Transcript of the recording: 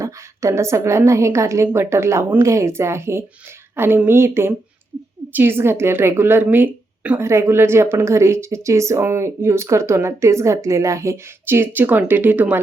त्यांना सगळ्यांना हे गार्लिक बटर लावून घ्यायचे आहे. आणि मी इथे चीज घातले. रेग्युलर जे आपण घरी चीज यूज करतो ना, तेच घातलेलं आहे. चीजची क्वांटिटी तुम्हाला.